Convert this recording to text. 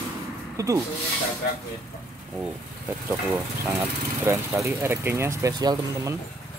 Itu. Oh, Red Dog, wah, sangat keren sekali. RK-nya spesial teman-teman.